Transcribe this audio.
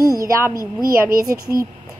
That'd be weird, because it's